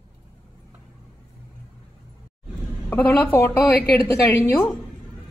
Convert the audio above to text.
അപ്പോൾ നമ്മൾ ഫോട്ടോ ഒക്കെ എടുത്ത് കഴിഞ്ഞു.